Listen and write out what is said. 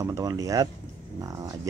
Teman-teman lihat. Nah,